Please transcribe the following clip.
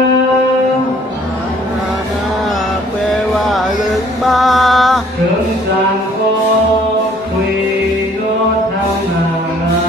แปลว่าเลิกมา เถิงจานโอคุยโลทางนา